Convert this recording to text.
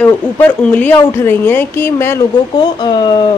ऊपर उंगलियां उठ रही हैं कि मैं लोगों को।